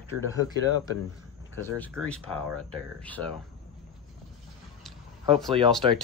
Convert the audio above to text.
To hook it up, and because there's a grease pile right there. So hopefully y'all stay